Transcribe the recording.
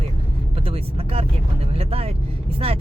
Подивитися на карті, як вони виглядають. І знаєте,